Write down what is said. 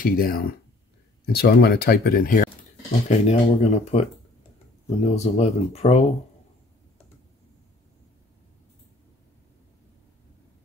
Key down. And so I'm going to type it in here. Okay, now we're going to put Windows 11 Pro.